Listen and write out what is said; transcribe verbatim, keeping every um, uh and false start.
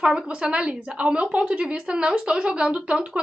Forma que você analisa. Ao meu ponto de vista, não estou jogando tanto quanto